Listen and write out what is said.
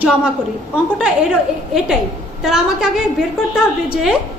জমা করি। অঙ্কটা এটাই। তাহলে আমাকে আগে বের করতে হবে যে